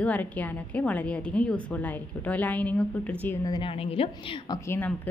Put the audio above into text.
വരയ്ക്കാനൊക്കെ വളരെയധികം യൂസ്ഫുൾ ആയിരിക്കും കേട്ടോ. ലൈനിങ് ഒക്കെ ഇട്ടിട്ട് ചെയ്യുന്നതിനാണെങ്കിലും ഒക്കെ നമുക്ക്.